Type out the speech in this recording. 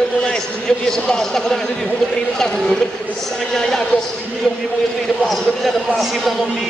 Nijs die op de eerste plaats staat vandaag die 181 nummer. Sanja Jacobs die op die mooie tweede plaats. De derde plaats hier dan op die.